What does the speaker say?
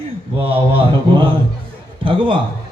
বাবা, খুব ভালো। ঠাকুমা।